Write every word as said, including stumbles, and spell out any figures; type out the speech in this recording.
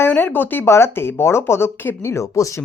উন্নয়নের গতি বাড়াতে বড় পদক্ষেপ নিল পশ্চিম।